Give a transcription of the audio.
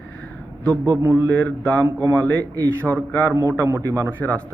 দ্রব্যমূল্যের দাম কমালে এই সরকার মোটামুটি মানুষের আস্থা।